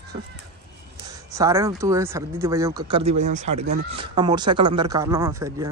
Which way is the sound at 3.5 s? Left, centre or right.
Right.